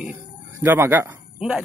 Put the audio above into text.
Dramaga? Enggak.